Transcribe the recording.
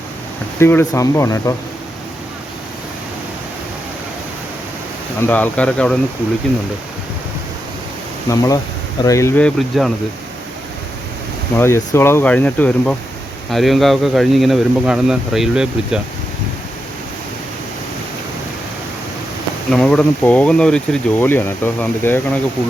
അടിപൊളി സംഭവമാണ് കേട്ടോ. അതുകൊണ്ട് ആൾക്കാരൊക്കെ അവിടെ നിന്ന് കുളിക്കുന്നുണ്ട്. നമ്മളെ റെയിൽവേ ബ്രിഡ്ജാണിത്. നമ്മളെ എസ് വളവ് കഴിഞ്ഞിട്ട് വരുമ്പോൾ ആര്യങ്കാവൊക്കെ കഴിഞ്ഞ് ഇങ്ങനെ വരുമ്പോൾ കാണുന്ന റെയിൽവേ ബ്രിഡ്ജാണ്. നമ്മളിവിടെ നിന്ന് പോകുന്ന ഒരു ഇച്ചിരി ജോലിയാണ് കേട്ടോ. അതുകൊണ്ട് ഇതേ കണക്ക്.